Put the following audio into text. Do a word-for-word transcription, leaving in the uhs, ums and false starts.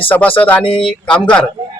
सभासद आणि कामगार.